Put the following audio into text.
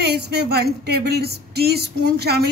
इसमें 1 table tea spoon शामिल।